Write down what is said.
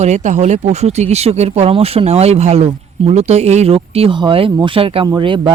তাহলে পশু চিকিৎসকের পরামর্শ নেওয়াই ভালো। মূলত এই রোগটি হয় মশার কামড়ে বা।